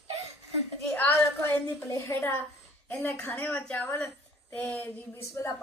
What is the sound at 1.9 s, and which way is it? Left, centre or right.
Speech, left.